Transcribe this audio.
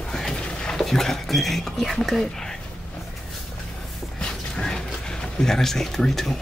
You got a good angle. Yeah, I'm good. All right. All right. We got to say 3, 2,